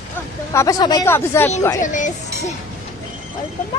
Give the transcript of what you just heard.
বাবা সবাইকে অবজার্ভ করে। চলে এসছে।